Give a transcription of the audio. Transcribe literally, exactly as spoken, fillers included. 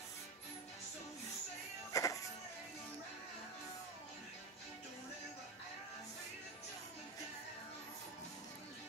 So you say you wanna hang around. Don't ever ask me to come down.